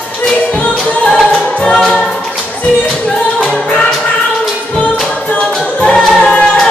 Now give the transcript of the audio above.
These walls of love, see it growing right round these walls of love.